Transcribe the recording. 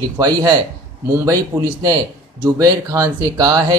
लिखवाई है। मुंबई पुलिस ने जुबैर खान से कहा है।